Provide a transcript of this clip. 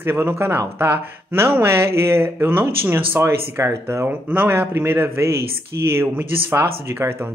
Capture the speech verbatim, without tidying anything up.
Inscreva no canal, tá? Não é, é, eu não tinha só esse cartão, não é a primeira vez que eu me desfaço de cartão.